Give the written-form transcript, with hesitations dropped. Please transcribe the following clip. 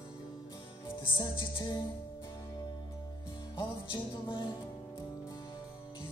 If there's such a thing, all the gentlemen.